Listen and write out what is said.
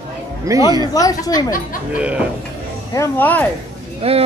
Me. Oh, you're live streaming. Yeah. Ham live.